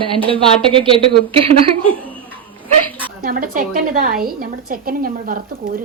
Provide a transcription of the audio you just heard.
എന്റെ പാട്ടൊക്കെ കേട്ട് കുക്ക് ചെയ്യണം. നമ്മുടെ ചെക്കൻ ഇതായി. നമ്മുടെ ചെക്കനെ നമ്മൾ വറുത്ത് കോരും.